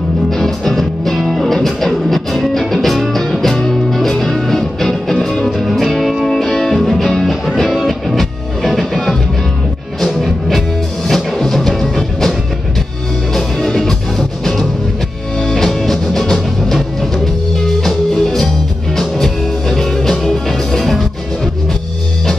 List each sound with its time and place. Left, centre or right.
0.3 s music: centre